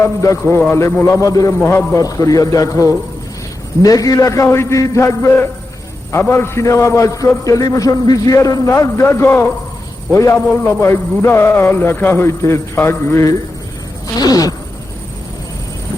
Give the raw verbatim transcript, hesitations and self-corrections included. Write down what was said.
দেখো, আলেম ওলামাদের মহাব্বত করিয়া দেখো, নেকি লেখা হইতেই থাকবে। আবার cinema, bioscope, television, VCR নাচ দেখো, ওই আমল নামায় গুনাহ লেখা হইতে থাকবে।